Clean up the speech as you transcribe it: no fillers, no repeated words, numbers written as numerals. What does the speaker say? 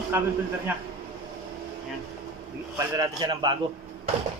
Cabin filter niya. Ayan. Palitan natin siya ng bago.